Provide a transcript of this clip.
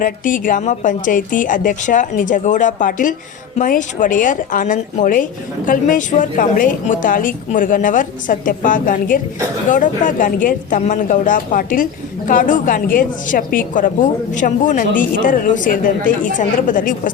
ರಟ್ಟಿ ಗ್ರಾಮ ಪಂಚಾಯಿತಿ ಅಧ್ಯಕ್ಷ ನಿಜಗೌಡ ಪಾಟೀಲ್, ಮಹೇಶ್ ಒಡೆಯರ್, ಆನಂದ್ ಮೋಳೆ, ಕಲ್ಮೇಶ್ವರ್ ಕಾಂಬ್ಳೆ, ಮುತಾಲಿಕ್ ಮುರುಗನವರ್, ಸತ್ಯಪ್ಪ ಗಾನ್ಗೇರ್, ಗೌಡಪ್ಪ ಗಾನ್ಗೇರ್, ತಮ್ಮನಗೌಡ ಪಾಟೀಲ್, ಕಾಡು ಗಾನ್ಗೇರ್, ಶಫಿ ಕೊರಬು, ಶಂಭು ನಂದಿ ಇತರರು ಸೇರಿದಂತೆ ಈ ಸಂದರ್ಭದಲ್ಲಿ.